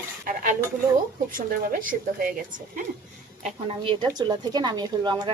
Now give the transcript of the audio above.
আর আলুগুলোও খুব সুন্দরভাবে সিদ্ধ হয়ে গেছে। হ্যাঁ, এখন আমি এটা চুলা থেকে নামিয়ে ফেলবো। আমার।